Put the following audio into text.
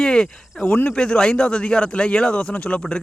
1 பேதுரு 5வது அதிகாரத்தில் 7வது வசனம் சொல்லப்பட்டிருக்கு.